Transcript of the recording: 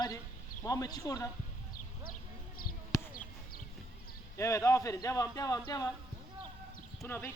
Hadi. Muhammed çık oradan. Evet aferin. Devam devam devam. Tuna.